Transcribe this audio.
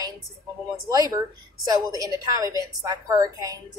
Rains and woman's labor, so will the end of time events like hurricanes.